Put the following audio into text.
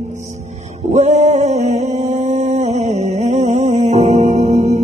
Way.